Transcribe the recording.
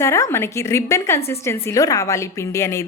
మనకి రిబ్బన్ కన్సిస్టెన్సీలో రావాలి పిండి అనేది.